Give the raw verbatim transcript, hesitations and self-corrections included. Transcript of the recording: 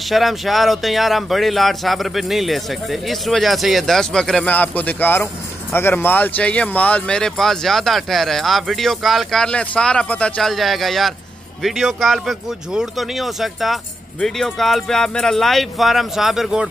शर्मसार होते हैं यार, हम बड़ी लाट साबर पे नहीं ले सकते, इस वजह से ये दस बकरे मैं आपको दिखा रहा हूँ। अगर माल चाहिए, माल मेरे पास ज़्यादा ठहरा है, आप वीडियो कॉल कर लें, सारा पता चल जाएगा यार। वीडियो कॉल पे कुछ झूठ तो नहीं हो सकता। वीडियो कॉल पे आप मेरा लाइव फार्म साबिर गोट।